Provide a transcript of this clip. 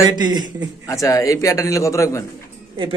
আচ্ছা, এই পেয়ারটা নিলে কত রাখবেন? এই।